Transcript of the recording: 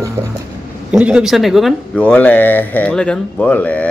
Ini juga bisa nego kan? Boleh. Boleh kan? Boleh.